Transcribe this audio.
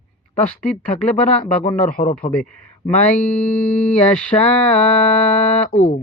তাসদিদ থাকলে পারা বাগন্নার হরফ হবে। মাইয়াশাউ।